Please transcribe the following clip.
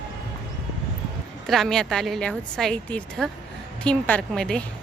तर आम्ही आता आलेले आहोत साई तीर्थ थीम पार्कमध्ये.